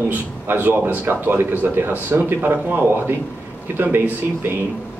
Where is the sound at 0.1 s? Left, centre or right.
Right.